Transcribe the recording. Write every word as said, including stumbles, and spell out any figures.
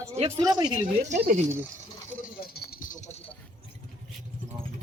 એક સુરાભાઈથી લીધું, એક કઈ લીધું?